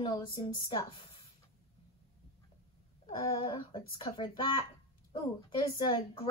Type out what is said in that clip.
And stuff. Let's cover that. Ooh, there's a